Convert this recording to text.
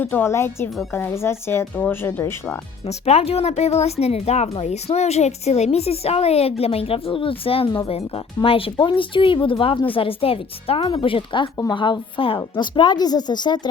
Туалетів каналізація теж дійшла. Насправді вона появилась не недавно, існує вже як цілий місяць, але як для Майнкрафту це новинка. Майже повністю її будував Назар 9, та на початках помагав Фел. Насправді за це все.